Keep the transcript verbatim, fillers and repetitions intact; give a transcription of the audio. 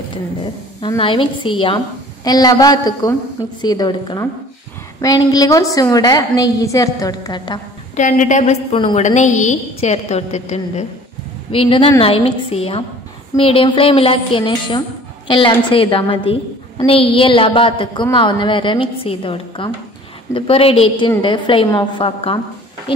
ഉണ്ട്. നന്നായി മിക്സ് ചെയ്യാം. എല്ലാ ഭാഗത്തേക്കും മിക്സ് ചെയ്ത് കൊടുക്കണം. വേണമെങ്കിൽ കുറച്ചും കൂടെ നെയ്യ് ചേർത്ത് കൊടുക്കാം കേട്ടോ. രണ്ട് ടേബിൾ സ്പൂണും കൂടെ നെയ്യ് ചേർത്ത് കൊടുത്തിട്ടുണ്ട്. വീണ്ടും നന്നായി മിക്സ് ചെയ്യാം. മീഡിയം ഫ്ലെയിമിലാക്കിയതിന് ശേഷം എല്ലാം ചെയ്താൽ മതി. നെയ്യ് എല്ലാ ഭാഗത്തേക്കും ആവുന്ന വരെ മിക്സ് ചെയ്ത് കൊടുക്കാം. ഇതിപ്പോൾ റെഡി ആയിട്ടുണ്ട്. ഫ്ലെയിം ഓഫ് ആക്കാം.